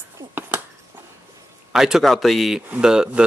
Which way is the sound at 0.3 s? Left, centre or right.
Right.